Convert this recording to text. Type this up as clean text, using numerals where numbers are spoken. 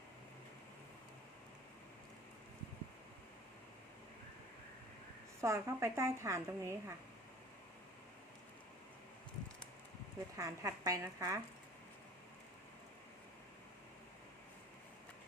สอดเข้าไปใต้ฐานตรงนี้ค่ะ คือฐานถัดไปนะคะ